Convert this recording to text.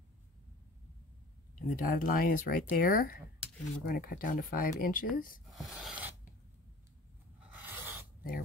And the dotted line is right there. And we're going to cut down to 5 inches. There.